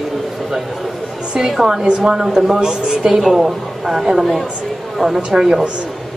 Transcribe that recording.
Silicon is one of the most stable elements or materials.